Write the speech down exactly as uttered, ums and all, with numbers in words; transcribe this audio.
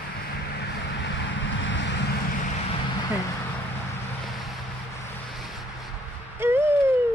Ooh.